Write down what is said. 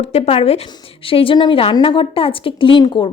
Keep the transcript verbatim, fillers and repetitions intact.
করতে পারবে। সেই জন্য আমি রান্নাঘরটা আজকে ক্লিন করব।